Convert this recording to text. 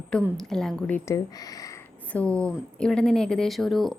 എല്ലാം കൂടിയിട്ട്. സോ ഇവിടെ നിന്ന് ഏകദേശം ഒരു